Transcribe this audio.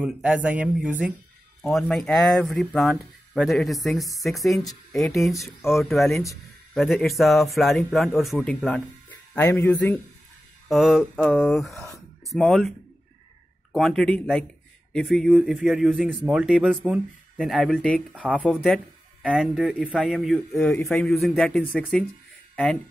As I am using on my every plant, whether it is 6 inch, 8 inch or 12 inch, whether it's a flowering plant or fruiting plant, I am using a small quantity. Like if you are using small tablespoon, then I will take half of that, and if I am using that in 6 inch, and